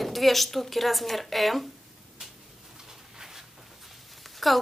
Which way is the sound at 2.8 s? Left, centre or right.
Centre.